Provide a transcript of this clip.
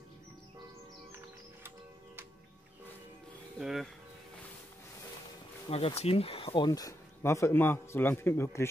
Magazin und Waffe immer so lang wie möglich.